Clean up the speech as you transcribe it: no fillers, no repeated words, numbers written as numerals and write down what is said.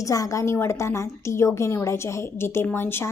जागा निवडताना ती योग्य निवडायची आहे, जिथे मन शांत.